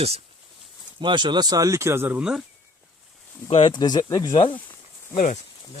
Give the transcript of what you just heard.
Maşallah Salihli kirazlar bunlar. Gayet lezzetli, güzel. Evet.